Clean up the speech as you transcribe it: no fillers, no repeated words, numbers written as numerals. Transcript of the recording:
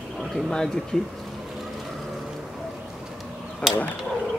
Ó, tem mais aqui. Olha lá.